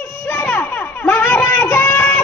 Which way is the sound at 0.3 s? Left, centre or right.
Left.